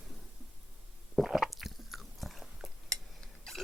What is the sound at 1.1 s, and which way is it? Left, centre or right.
Biting, centre.